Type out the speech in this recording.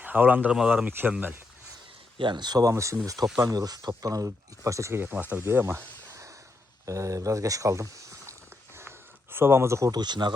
Havalandırmalar mükemmel. Yani sobamız şimdi biz toplamıyoruz. Toplanıyoruz. İlk başta çekecektim aslında videoyu ama biraz geç kaldım. Sobamızı kurduk içine.